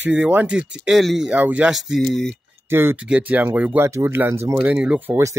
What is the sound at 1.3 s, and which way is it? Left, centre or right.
Speech, centre.